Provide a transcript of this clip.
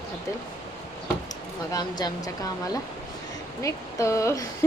खातील, मग आमच्या आमच्या कामाला निघतो.